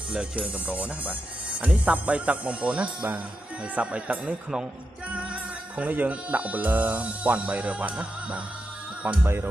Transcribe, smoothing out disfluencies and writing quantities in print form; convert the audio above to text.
លើជើងតម្រណាបាទអានេះសាប់3ទឹកបងប្អូនណាបាទហើយសាប់3ទឹកនេះក្នុងធុងនេះយើងដាក់ blur 1800វ៉ាត់ណាបាទ។ 1800។